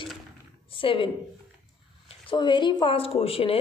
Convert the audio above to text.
7. So very fast question है।